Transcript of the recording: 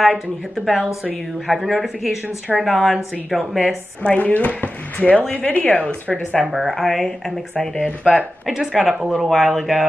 And you hit the bell so you have your notifications turned on so you don't miss my new daily videos for December. I am excited, but I just got up a little while ago.